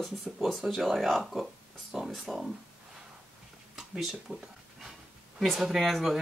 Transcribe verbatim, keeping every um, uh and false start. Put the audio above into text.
Sam se posvađala jako s Tomislavom. Više puta. Mi smo trinaest godina.